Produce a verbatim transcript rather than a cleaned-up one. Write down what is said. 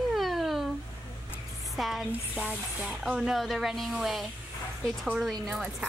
Sad, sad, sad. Oh no, they're running away. They totally know what's happening.